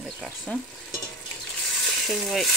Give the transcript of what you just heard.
Qalsın. Şurayı.